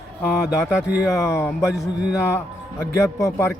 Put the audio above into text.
દાંતાથી અંબાજી સુધીના 11 પાર્ક.